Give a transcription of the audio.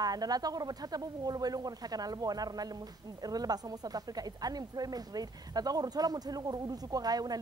La tsa gore bothata bo bogolo bo e leng gore tlhakana le bona rona re le baswa mo South Africa, it's unemployment rate. Ra tsa gore thola motho e leng gore o dutse ko gae o na le.